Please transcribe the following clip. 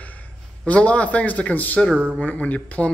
There's a lot of things to consider when you plumb